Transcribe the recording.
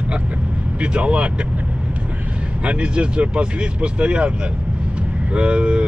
Бедолага. Они здесь паслись постоянно.